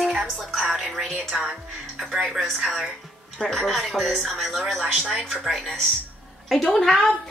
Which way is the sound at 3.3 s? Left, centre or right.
Centre.